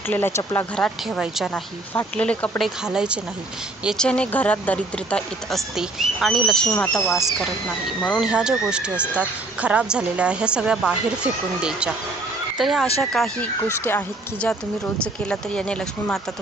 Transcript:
तुटलेल्या चपला घरात ठेवायच्या नाही, फाटलेले कपडे घालायचे नाही. याच्याने घरात दरिद्रता येत असते आणि लक्ष्मी माता वास करत नाही. म्हणून ह्या ज्या गोष्टी असतात खराब झालेल्या, ह्या सगळ्या बाहेर फेकून द्यायच्या. तर या अशा काही गोष्टी आहेत की ज्या तुम्ही रोज केल्या तर याने लक्ष्मी माता.